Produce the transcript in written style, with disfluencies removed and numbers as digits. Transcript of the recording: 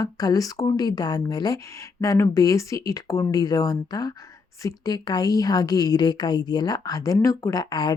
ಕಲಿಸ್ಕೊಂಡಿದ್ದಾದಮೇಲೆ ನಾನು ಬೇಯಿಸಿ ಇಟ್ಕೊಂಡಿರೋವಂಥ ಸಿಟ್ಟೆಕಾಯಿ ಹಾಗೆ ಹೀರೆಕಾಯಿ ಇದೆಯಲ್ಲ, ಅದನ್ನು ಕೂಡ ಆ್ಯಡ್.